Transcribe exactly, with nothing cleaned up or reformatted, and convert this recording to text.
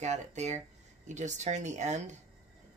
Got it there. You just turn the end.